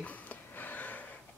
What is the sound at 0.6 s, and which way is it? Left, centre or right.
Gasp, left.